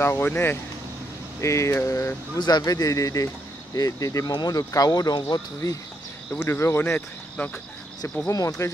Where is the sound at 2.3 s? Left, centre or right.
Left.